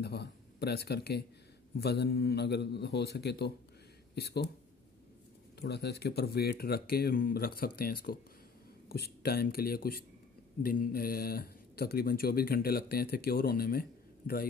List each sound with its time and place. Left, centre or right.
0.0 s a man's voice: left
5.6 s speech: left